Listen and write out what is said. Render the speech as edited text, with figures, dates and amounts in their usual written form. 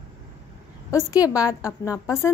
उसके बाद अपना पसंद।